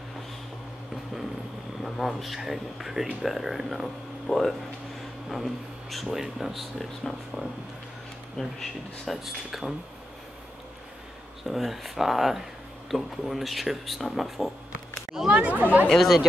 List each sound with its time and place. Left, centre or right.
1.8 s speech: centre
11.4 s speech: centre
15.2 s speech: right
15.9 s speech: centre